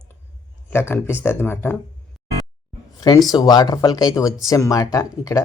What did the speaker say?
ఇలా కనిపిస్తుంది అన్నమాట. ఫ్రెండ్స్, వాటర్ ఫాల్కి అయితే వచ్చామన్నమాట. ఇక్కడ.